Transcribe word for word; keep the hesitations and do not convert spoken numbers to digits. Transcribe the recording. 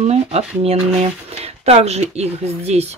Отменные. Также их здесь.